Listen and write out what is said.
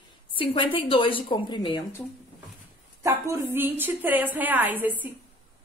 52 de comprimento. Tá por R$ 23 esse.